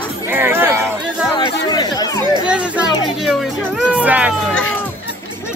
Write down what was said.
There you go. This is how we deal with it. This is how we deal with it. Exactly.